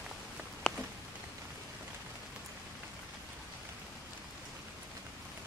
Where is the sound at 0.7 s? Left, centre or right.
Centre.